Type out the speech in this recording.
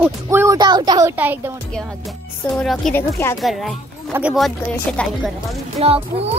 उठा उठा उठा, एकदम उठ गया, भाग गया। सो रॉकी देखो क्या कर रहा है, रॉकी बहुत शैतानी कर रहा है। रॉकू।